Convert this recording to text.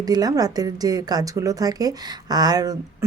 দিলাম রাতের যে কাজগুলো থাকে। আর।